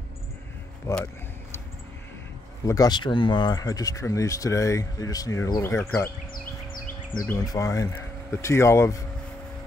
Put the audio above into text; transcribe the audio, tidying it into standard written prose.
But ligustrum, I just trimmed these today. They just needed a little haircut. They're doing fine. The tea olive.